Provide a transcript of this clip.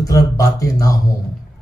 तरफ बातें ना हो।